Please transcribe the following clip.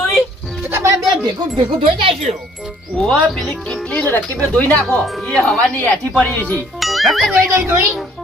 એ તો બે બે ભેગું ભેગું ધોઈ નાખ્યું. ઓવે, પેલી કેટલી ને રકીબે ધોઈ નાખો, એ હવાની એઠી પડી છે. રકમ લઈ જઈ ધોઈ.